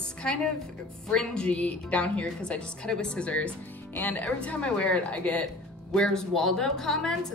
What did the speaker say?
It's kind of fringy down here because I just cut it with scissors, and every time I wear it, I get "Where's Waldo" comments.